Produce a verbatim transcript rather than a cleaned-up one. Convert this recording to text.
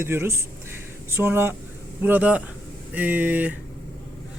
Ediyoruz. Sonra burada eee